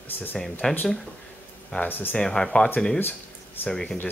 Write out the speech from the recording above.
It's the same tension, it's the same hypotenuse, so we can just